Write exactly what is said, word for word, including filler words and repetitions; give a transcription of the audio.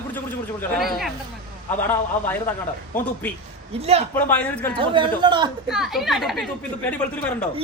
കുടിച്ചോ കുടിച്ചോ കുടിച്ചോ കുടിച്ചോ. ആ വട ആ വയറ് താക്കണ്ട. ഓൻ തുപ്പി. ഇല്ല. ഇപ്പോഴും വയറ് കളിച്ച് പുറത്ത് കിട്ടും. തുപ്പി തുപ്പി തുപ്പി തുപ്പി. അടി വെളുത്തുള്ളി വരണ്ടോ?